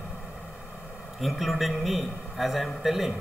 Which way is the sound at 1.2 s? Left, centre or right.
Centre.